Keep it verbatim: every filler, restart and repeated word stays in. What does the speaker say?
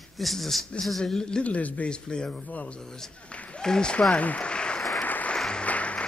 This is a, this is the littlest bass player of all of us. And he's fine.